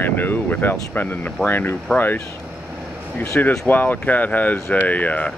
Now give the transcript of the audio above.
Brand new without spending the brand new price. You can see this Wildcat has a